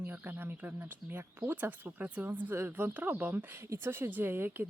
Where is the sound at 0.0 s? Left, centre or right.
Right.